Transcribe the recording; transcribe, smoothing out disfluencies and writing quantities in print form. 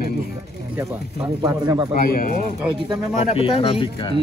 Siapa? Bupati Bapak. Oh, kalau kita memang anak petani. Arabica.